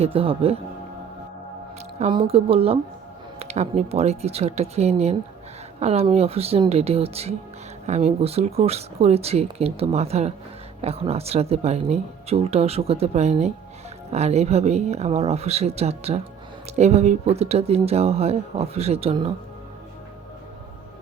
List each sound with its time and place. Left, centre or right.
0.0 s speech: right
2.0 s speech: centre